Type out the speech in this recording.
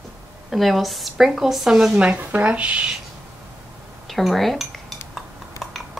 And I will sprinkle some of my fresh turmeric.